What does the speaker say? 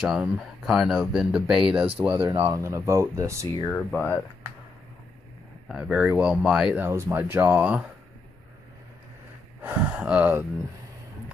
I'm kind of in debate as to whether or not I'm going to vote this year, but I very well might. That was my jaw.